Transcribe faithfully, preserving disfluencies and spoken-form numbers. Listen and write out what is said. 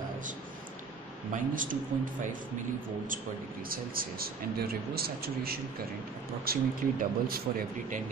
As minus two point five millivolts per degree Celsius, and the reverse saturation current approximately doubles for every ten.